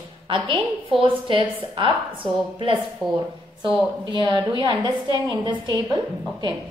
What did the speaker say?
Again 4 steps up, so plus 4. So do you understand in this table? Okay.